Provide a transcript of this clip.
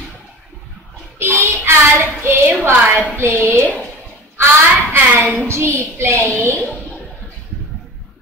P-L-A-Y, play, I-N-G, playing.